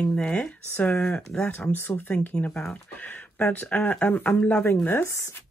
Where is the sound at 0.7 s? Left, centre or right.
Left.